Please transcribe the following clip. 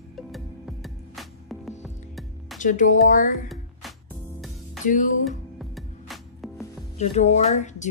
J'adore. Do. J'adore.